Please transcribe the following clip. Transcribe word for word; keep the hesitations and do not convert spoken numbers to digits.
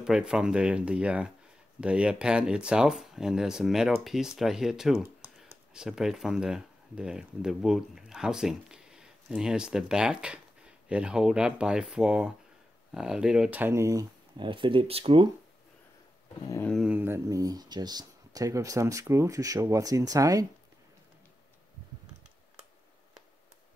Separate from the the uh, the ear pad itself, and there's a metal piece right here too, separate from the, the, the wood housing. And here's the back. It hold up by four uh, little tiny uh, Phillips screw. And let me just take off some screw to show what's inside.